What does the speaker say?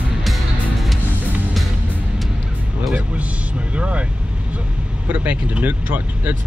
Well, that was smoother, eh? Is it? Put it back into neutral. It's